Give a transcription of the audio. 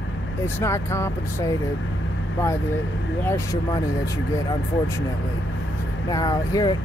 It's not compensated by the extra money that you get, unfortunately. Now, here at